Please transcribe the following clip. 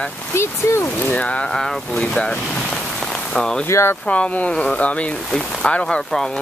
Me too. Yeah, I don't believe that. If you have a problem, I mean, if I don't have a problem.